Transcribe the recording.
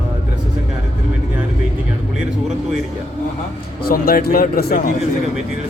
ഡ്രസ്സസും കാര്യത്തിനും വേണ്ടി ഞാൻ വെയിറ്റിംഗ് ആണ്. പുള്ളിയെ സൂറത്ത് പോയിരിക്കുക. സ്വന്തമായിട്ടുള്ള ഡ്രസ്സാണോ? മെറ്റീരിയൽസ്.